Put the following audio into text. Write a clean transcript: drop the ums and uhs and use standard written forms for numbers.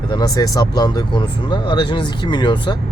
Ya da nasıl hesaplandığı konusunda. Aracınız 2 milyonsa.